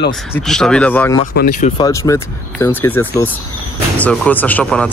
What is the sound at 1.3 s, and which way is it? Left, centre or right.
Speech, left.